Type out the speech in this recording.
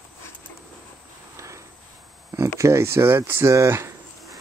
Okay, so that's